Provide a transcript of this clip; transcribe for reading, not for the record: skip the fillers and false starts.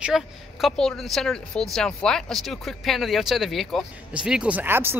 Cup holder in the center that folds down flat. Let's do a quick pan of the outside of the vehicle. This vehicle is an absolute